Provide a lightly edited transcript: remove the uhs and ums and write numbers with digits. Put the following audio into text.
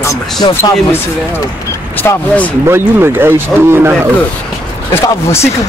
No, it's 5 of us. It's 5 of us. Boy, you look HD in the house. It's 5 of us. Secret.